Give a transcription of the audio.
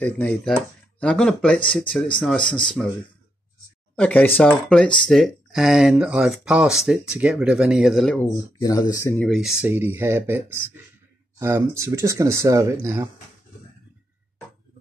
Did need that. And I'm going to blitz it till it's nice and smooth. Okay, so I've blitzed it and I've passed it to get rid of any of the little, you know, the sinewy, seedy hair bits. So we're just going to serve it now.